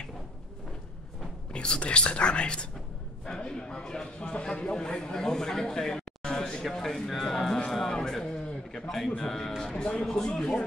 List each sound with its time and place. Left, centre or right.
1.5 s a man's voice: left
6.6 s speech: centre
7.7 s music: centre
8.7 s speech: centre